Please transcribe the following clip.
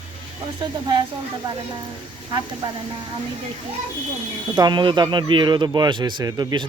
কষ্ট তো ভাইয়া, চলতে পারে না, হাঁটতে পারে না, আমি দেখি কি করবো। তো তার মধ্যে তো আপনার বিয়েরও তো বয়স হয়েছে, তো বিয়ে।